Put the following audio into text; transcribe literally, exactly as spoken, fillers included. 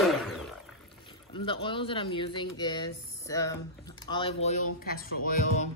The oils that I'm using is um, olive oil, castor oil.